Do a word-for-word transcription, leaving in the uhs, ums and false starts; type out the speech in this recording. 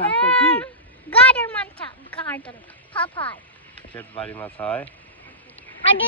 गार्डनमा छ, गार्डन पपाई। खेतबारीमा छ है। अनि।